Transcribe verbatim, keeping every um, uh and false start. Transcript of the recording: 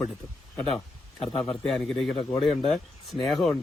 പ്പെടുത്തും കേട്ടോ. കർത്താവ് പ്രത്യേകം അനുഗ്രഹിക്കട്ടെ. കൂടെയുണ്ട്, സ്നേഹമുണ്ട്.